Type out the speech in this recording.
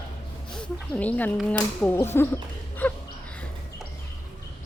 นี่งอนงอนปู